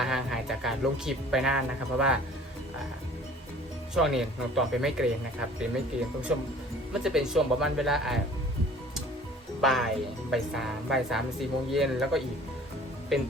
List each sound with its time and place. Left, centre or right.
0.0 s speech: centre
3.9 s speech: centre
9.6 s speech: centre